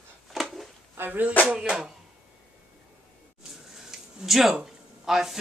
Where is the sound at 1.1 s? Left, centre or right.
Right.